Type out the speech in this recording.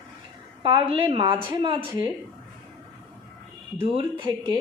পারলে মাঝে মাঝে দূর থেকে।